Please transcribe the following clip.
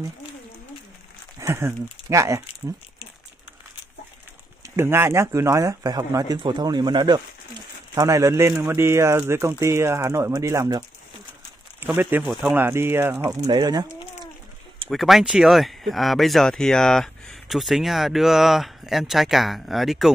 Ngại à? Ừ? Đừng ngại nhá, cứ nói nhá, phải học nói tiếng phổ thông thì mới nói được. Sau này lớn lên mới đi dưới công ty Hà Nội mới đi làm được. Không biết tiếng phổ thông là đi họ không đấy đâu nhá. Quý các anh chị ơi, bây giờ thì chú Sính đưa em trai cả đi cùng.